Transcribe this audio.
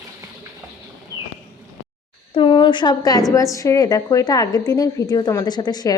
তো সব কাজ বাজ সেরে দেখো, এটা আগের দিনের ভিডিও তোমাদের সাথে শেয়ার।